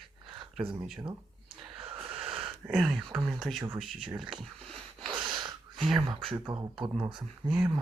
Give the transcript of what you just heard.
Rozumiecie, no? Ej, pamiętajcie właścicielki. Nie ma przypału pod nosem. Nie ma.